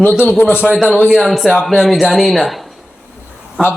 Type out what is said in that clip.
নতুন কোন শয়তান ওহি আনছে, আপনি আমি জানি না।